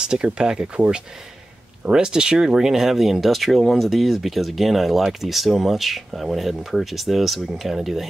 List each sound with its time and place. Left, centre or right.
0.0 s speech: centre